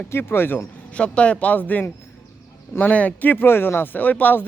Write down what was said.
কি প্রয়োজন? সপ্তাহে 5 দিন মানে কি প্রয়োজন আছে? ওই 5 দিন।